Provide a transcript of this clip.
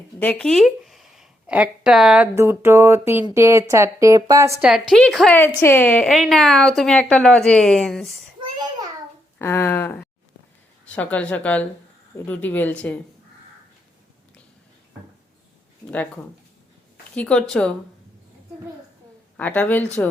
দেখি, একটা, দুটো, তিনটে, চারটে, পাঁচটা, ঠিক হয়েছে। এই নাও তুমি একটা লজেন্স। সকাল সকাল রুটি বেলছে, দেখো কি করছো, আটা বেলছো।